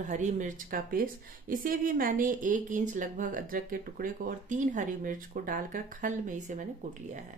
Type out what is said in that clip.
हरी मिर्च का पेस्ट, इसे भी मैंने 1 इंच लगभग अदरक के टुकड़े को और 3 हरी मिर्च को डालकर खल में इसे मैंने कूट लिया है।